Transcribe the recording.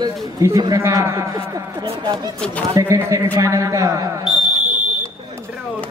इसी प्रकार second semifinal का।